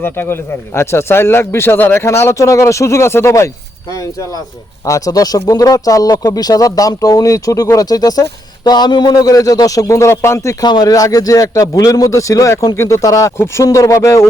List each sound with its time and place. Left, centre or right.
0.0 s speech: left
2.0 s speech: left
4.9 s speech: left
8.6 s speech: left
10.6 s speech: left